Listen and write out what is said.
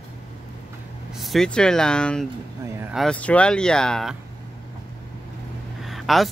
Switzerland, ayan, Australia.